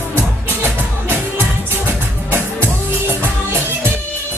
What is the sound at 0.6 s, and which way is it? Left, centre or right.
Music, right.